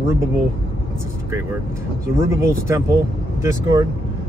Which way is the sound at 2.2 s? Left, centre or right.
Centre.